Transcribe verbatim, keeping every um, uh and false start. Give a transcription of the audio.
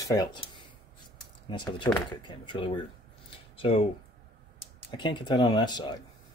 Failed. And that's how the turbo kit came. It's really weird. So I can't get that on that side.